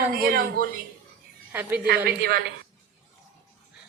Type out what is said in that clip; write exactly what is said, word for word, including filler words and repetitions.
Rangoli. Happy Diwali. Diwali.